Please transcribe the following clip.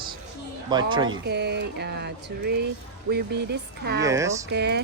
Buy three. Okay, three will be discount. Yes. Okay.